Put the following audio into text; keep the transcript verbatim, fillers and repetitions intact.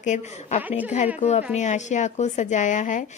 अपने घर को, अपने आशिया को सजाया है।